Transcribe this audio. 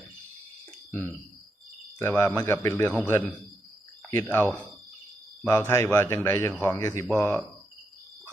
แต่ว่ามันก็เป็นเรื่องของเพิ่น คิดเอา บ่าวไทยว่าจั่งใดจั่งของจั่งสิบ่